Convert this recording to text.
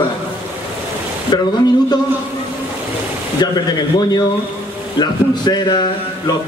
Pero a los 2 minutos ya perdían el moño, las pulseras, los